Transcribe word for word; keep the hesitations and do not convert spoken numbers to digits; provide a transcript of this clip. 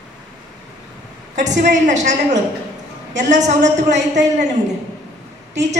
ಕಟ್ಸಿವ ಇಲ್ಲ ಶಾಲೆಗಳು? ಎಲ್ಲ ಸವಲತ್ತುಗಳು ಐತಾ ಇಲ್ಲ ನಿಮಗೆ? ಟೀಚರ್.